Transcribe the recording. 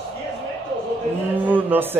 No sé.